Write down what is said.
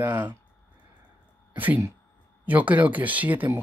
En fin, yo creo que 7 mujeres.